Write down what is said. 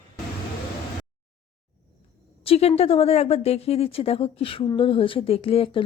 চিকেনটা তোমাদের একবার দেখিয়ে দিচ্ছি, দেখো কি সুন্দর হয়েছে, দেখলে একটা।